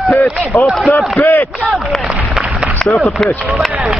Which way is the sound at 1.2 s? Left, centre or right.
Left.